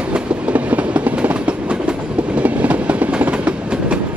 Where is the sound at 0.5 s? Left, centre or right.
Right.